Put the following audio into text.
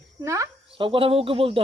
না। সব কথা বউকে বলতে।